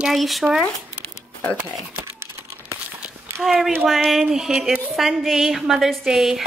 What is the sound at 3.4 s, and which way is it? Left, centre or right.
A woman's voice, centre.